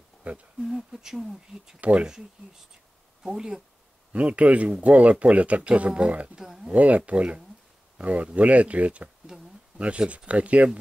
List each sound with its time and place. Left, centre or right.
0.6 s speech: centre
1.8 s speech: right
3.2 s speech: centre
4.1 s speech: right
6.3 s speech: centre
6.7 s speech: right